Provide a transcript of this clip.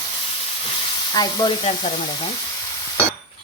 ಆಯ್ತು, ಬೌಲಿ ಟ್ರಾನ್ಸ್ಫರ್ ಮಾಡಿ ಫ್ರೆಂಡ್ಸ್.